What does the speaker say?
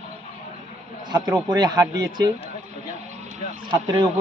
ছাত্রের উপরে হাত দিয়েছে, ছাত্রের উপর।